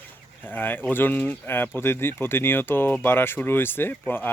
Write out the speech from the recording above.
ওজন প্রতিনিয়ত বাড়া শুরু হয়েছে।